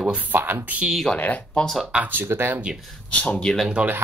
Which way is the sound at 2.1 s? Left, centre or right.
Right.